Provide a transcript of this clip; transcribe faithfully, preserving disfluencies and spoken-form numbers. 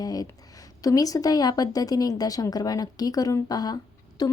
आहेत. तुम्हीसुद्धा या पद्धतीने एकदा शंकरपाळ्या नक्की करून पहा.